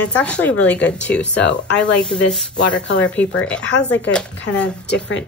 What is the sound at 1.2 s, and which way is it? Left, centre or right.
Speech, left.